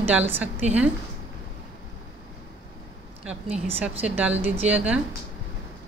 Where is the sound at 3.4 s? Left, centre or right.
Right.